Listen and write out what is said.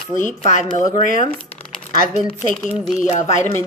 Sleep, 5 milligrams. I've been taking the vitamin